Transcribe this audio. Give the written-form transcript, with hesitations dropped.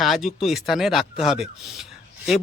ছায়াযুক্ত স্থানে রাখতে হবে।